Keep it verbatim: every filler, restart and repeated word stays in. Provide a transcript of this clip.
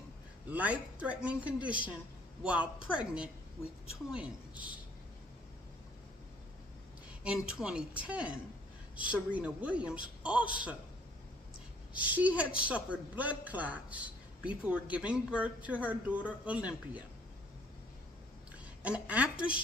Life-threatening condition while pregnant with twins. In twenty ten, Serena Williams also, she had suffered blood clots before giving birth to her daughter Olympia. And after she